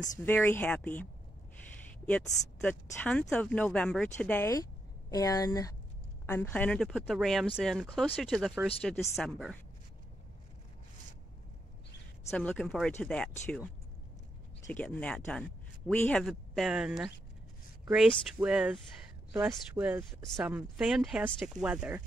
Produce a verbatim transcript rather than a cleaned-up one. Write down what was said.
Very happy. It's the tenth of November today, and I'm planning to put the rams in closer to the first of December. So I'm looking forward to that too, to getting that done. We have been graced with, blessed with some fantastic weather.